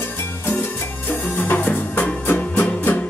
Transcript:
(no speech)